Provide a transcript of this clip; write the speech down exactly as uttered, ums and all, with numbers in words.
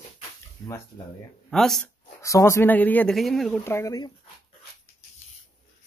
मस्त लग रहा है। हाँ, सॉस भी ना गिरी है, दिखाइए मेरे को, ट्राई करिए।